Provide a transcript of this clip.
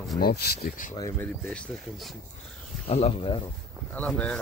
Mopsticks. Waar jy met die beste kan sien. Alla wêreld. Alla wêreld.